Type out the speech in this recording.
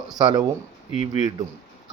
സ്ഥലവും ഈ വീടും.